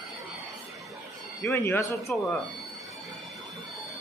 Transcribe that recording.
因为你要是做个。